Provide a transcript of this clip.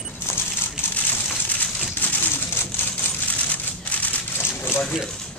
Right here.